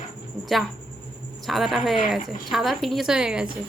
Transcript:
যা, সাদাটা হয়ে গেছে, সাদা ফিনিশ হয়ে গেছে।